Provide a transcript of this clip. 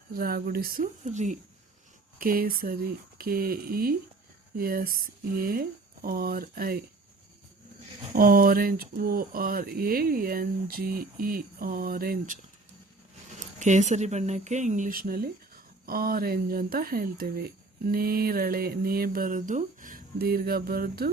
ರಾಗುಡಿಸು ರಿ. ಕೇಸರಿ, KESARI. Orange, ORANGE, orange. ಕೇಸರಿ ಬಣ್ಣಕ್ಕೆ ಇಂಗ್ಲಿಷ್ನಲ್ಲಿ ಆರೆಂಜ್ ಅಂತ ಹೇಳ್ತೇವೆ. ನೇರಳೆ, ನೇ ಬರೆದು ದೀರ್ಘ ಬರೆದು.